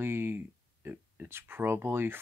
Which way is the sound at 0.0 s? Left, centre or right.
Right.